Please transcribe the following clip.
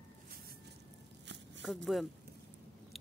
Как бы.